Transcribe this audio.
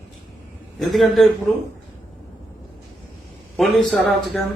ఎందుకంటే ఇప్పుడు పోలీసు అరాచకానికి.